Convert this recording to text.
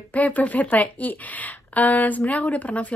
PPPTI. Sebenarnya aku udah pernah.